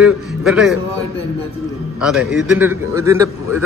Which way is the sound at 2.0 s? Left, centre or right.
Centre.